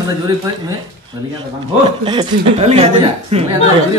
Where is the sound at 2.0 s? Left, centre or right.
Centre.